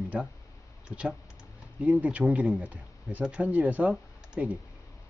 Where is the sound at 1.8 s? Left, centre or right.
Centre.